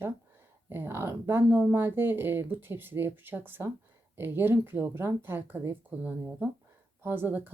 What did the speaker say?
Ben normalde bu tepside yapacaksam yarım kilogram tel kadayıf kullanıyordum. Fazla da